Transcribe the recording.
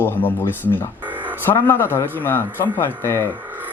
한번 보겠습니다. 사람마다 다르지만 점프할 때.